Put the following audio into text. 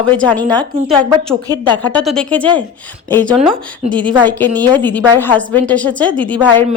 হবে জানি না, কিন্তু একবার চোখের দেখাটা তো দেখে যায়। এই জন্য দিদিভাইকে নিয়ে, দিদিভাইয়ের হাজব্যান্ড এসেছে, দিদিভাইয়ের।